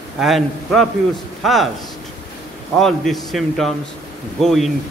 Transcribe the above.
And profuse thirst. All these symptoms go in.